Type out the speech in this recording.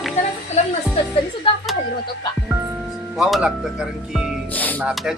संविधानाचं कलम नसतं तरी सुद्धा आपण हजर होतो का? व्हावं लागतं, कारण की नात्याच्या.